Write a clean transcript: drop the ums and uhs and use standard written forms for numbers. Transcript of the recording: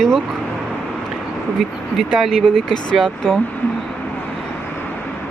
В Італії велике свято.